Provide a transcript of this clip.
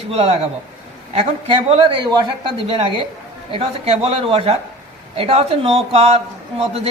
গুলো লাগাবো। এখন কেবলের এই ওয়াশারটা দিবেন আগে। এটা হচ্ছে কেবলের ওয়াশার, এটা হচ্ছে নৌকার মতো।